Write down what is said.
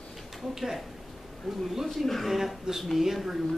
Okay, we were looking at this meandering